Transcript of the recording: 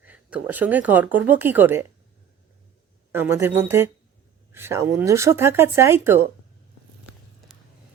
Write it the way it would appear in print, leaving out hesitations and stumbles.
তোমার সঙ্গে ঘর করব কি করে? আমাদের মধ্যে সামঞ্জস্য থাকা চাই তো।